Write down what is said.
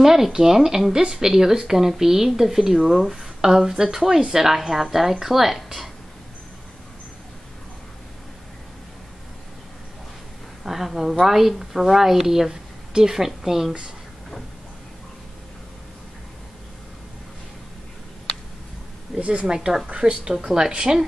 Jeanett again, and this video is going to be the video of the toys that I have that I collect. I have a wide variety of different things. This is my Dark Crystal collection.